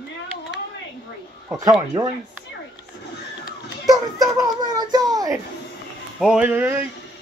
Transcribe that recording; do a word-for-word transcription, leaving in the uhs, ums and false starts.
Now I'm angry. Oh, come on, you're in. Serious. Don't it's not wrong, man, I died! Oh, wait, wait, wait.